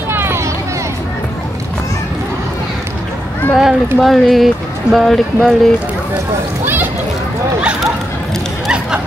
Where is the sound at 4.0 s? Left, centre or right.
Centre.